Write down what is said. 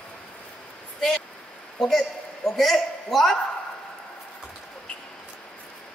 Stay. Okay, okay, one.